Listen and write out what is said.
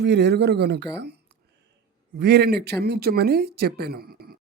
వీరు ఎరుగరు గనుక వీరిని క్షమించుమని చెప్పెను.